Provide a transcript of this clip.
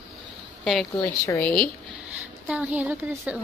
They're glittery. Down here, look at this little